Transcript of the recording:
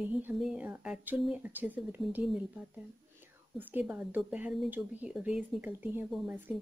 ही हमें एक्चुअल में अच्छे से विटामिन डी मिल पाता है। उसके बाद दोपहर में जो भी रेज़ निकलती हैं वो हमारी स्किन।